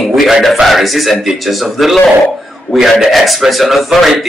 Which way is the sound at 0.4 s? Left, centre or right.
Centre.